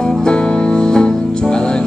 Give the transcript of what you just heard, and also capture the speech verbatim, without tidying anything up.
Dwelling.